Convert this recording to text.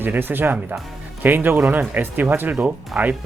를 쓰셔야 합니다. 개인적으로는 SD 화질도 i.